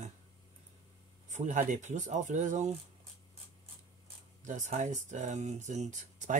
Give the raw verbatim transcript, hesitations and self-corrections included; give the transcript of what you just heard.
Full H D Plus Auflösung. Das heißt, ähm, sind zwei.